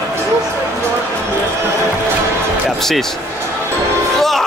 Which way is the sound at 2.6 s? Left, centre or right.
Centre.